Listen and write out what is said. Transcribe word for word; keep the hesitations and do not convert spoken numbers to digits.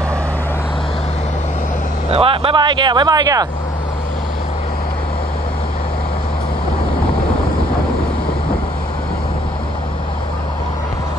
Bye bye kìa, bye bye kìa.